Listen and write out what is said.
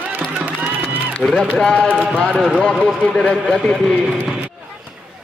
रफ्तार मानो रॉकेट की तरह गति थी।